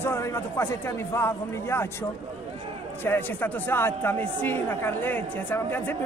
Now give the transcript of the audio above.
Sono arrivato qua 7 anni fa con Migliaccio, c'è stato Satta, Messina, Carletti, abbiamo sempre